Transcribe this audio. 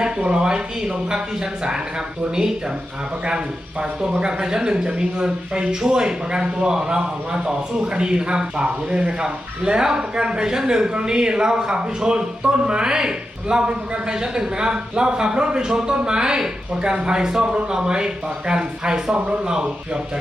ตัวเราไว้ที่โรงพักที่ชั้นศาลนะครับ ตัวนี้จะประกันฝ่ายตัวประกันภัยชั้นหนึ่งจะมีเงินไปช่วยประกันตัวเราออกมาต่อสู้คดีนะครับฝากไว้ด้วยนะครับ แล้วประกันภัยชั้นหนึ่งกรณีเราขับไปชนต้นไม้ เราเป็นประกันภัยชั้นหนึ่งนะครับ เราขับรถไปชนต้นไม้ ประกันภัยซ่อมรถเราไหมประกันภัยซ่อมรถเราเกือบจะ